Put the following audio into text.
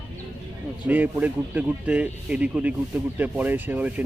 নিয়ে পরে ঘুরতে ঘুরতে এদিক ওদিক ঘুরতে ঘুরতে পরে সেভাবে ট্রেন।